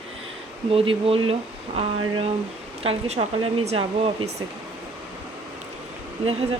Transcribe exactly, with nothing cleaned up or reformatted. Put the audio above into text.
বৌদি বললো। আর কালকে সকালে আমি যাব অফিস থেকে, দেখা যাক।